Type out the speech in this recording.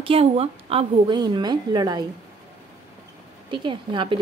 क्या हुआ, अब हो गई इनमें लड़ाई, ठीक है। यहाँ पे।